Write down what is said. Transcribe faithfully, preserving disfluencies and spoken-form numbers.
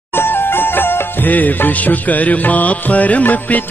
हे विश्वकर्मा परम पिता।